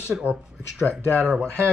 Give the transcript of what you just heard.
Or extract data or what have